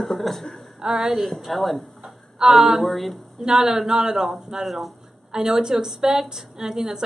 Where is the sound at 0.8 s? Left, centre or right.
Centre.